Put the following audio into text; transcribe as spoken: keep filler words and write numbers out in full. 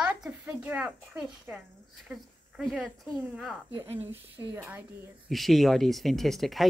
To figure out questions because because you're teaming up. You, and you share your ideas. You share your ideas. Fantastic. Hey.